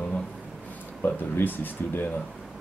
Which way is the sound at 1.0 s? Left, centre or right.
Left.